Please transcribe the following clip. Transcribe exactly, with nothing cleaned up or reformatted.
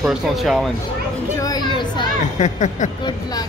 Personal challenge. Enjoy yourself. Good luck.